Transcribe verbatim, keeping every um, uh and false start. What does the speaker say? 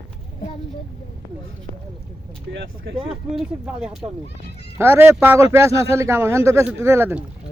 আরে পাগল, পেঁয়াজ না চালি কাম হ্যাঁ তো পেঁয়াজ রেলা দেন।